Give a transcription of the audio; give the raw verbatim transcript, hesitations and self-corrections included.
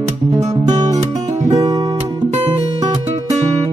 (no speech)